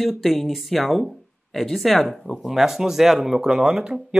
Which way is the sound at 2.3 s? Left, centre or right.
Centre.